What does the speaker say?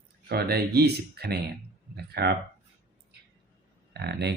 ก็ได้ 20 คะแนนนะครับ ใน